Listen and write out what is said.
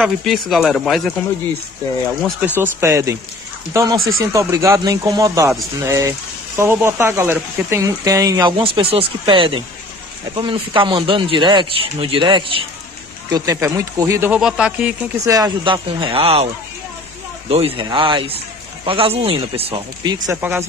Chave Pix, galera, mas é como eu disse, algumas pessoas pedem. Então não se sintam obrigados nem incomodados, né? Só vou botar, galera, porque tem algumas pessoas que pedem. É pra mim não ficar mandando direct, no direct, porque o tempo é muito corrido. Eu vou botar aqui, quem quiser ajudar com R$1, R$2, pra gasolina, pessoal. O Pix é pra gasolina.